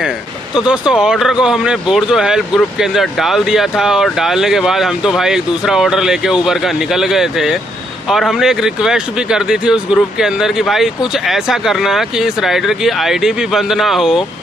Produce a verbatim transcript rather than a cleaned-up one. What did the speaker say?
तो दोस्तों ऑर्डर को हमने बोर्जो हेल्प ग्रुप के अंदर डाल दिया था और डालने के बाद हम तो भाई एक दूसरा ऑर्डर लेके ऊबर का निकल गए थे। और हमने एक रिक्वेस्ट भी कर दी थी उस ग्रुप के अंदर कि भाई कुछ ऐसा करना कि इस राइडर की आईडी भी बंद ना हो।